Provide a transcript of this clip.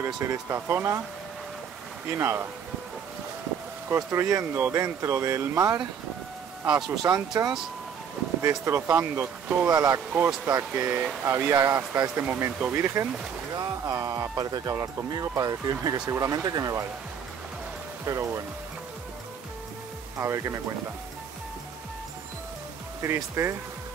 Debe ser esta zona. Y nada, construyendo dentro del mar a sus anchas, destrozando toda la costa que había hasta este momento virgen. Ya parece que hablar conmigo para decirme que seguramente que me vaya. Pero bueno, a ver qué me cuenta. Triste.